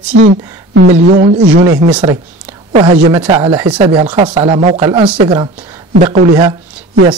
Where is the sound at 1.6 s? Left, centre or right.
Right.